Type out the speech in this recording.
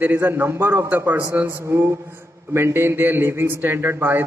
There is a number of the persons who maintain their living standard by